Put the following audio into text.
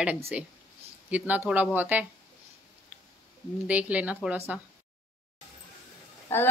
ढंग से, जितना थोड़ा बहुत है देख लेना थोड़ा सा।